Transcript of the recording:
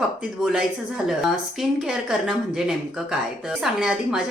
बाबतीत बोलायचं झालं, स्किन केअर करणं म्हणजे नेमकं काय, तर सांगण्याआधी माझ्या